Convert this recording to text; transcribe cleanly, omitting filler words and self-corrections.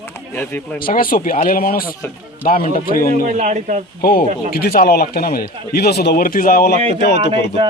या झिपलाईन. सगळ्यात सोपी, आलेला माणूस 10 मिनिटात फ्री होऊन. हो, किती चालावं लागतं ना, म्हणजे इथं सुद्धा वरती जावं लागतं तेव्हा तो करतो.